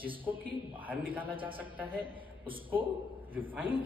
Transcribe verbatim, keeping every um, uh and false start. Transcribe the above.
जिसको कि बाहर निकाला जा सकता है, उसको रिफाइन।